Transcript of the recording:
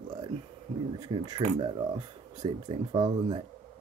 Blood. We're just going to trim that off. Same thing, following that.